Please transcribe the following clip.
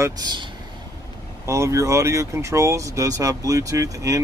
All of your audio controls. It does have Bluetooth and